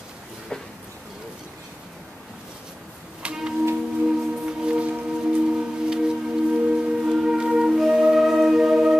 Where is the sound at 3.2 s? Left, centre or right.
Centre.